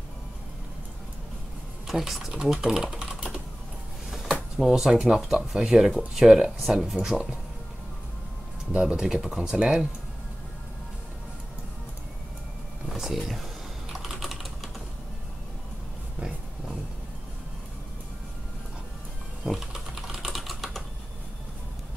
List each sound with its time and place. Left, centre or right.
1.9 s speech: centre
3.0 s typing: centre
4.6 s speech: centre
8.7 s speech: centre
12.9 s typing: centre
19.4 s typing: centre